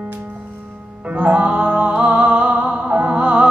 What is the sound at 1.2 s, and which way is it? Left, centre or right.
Music, right.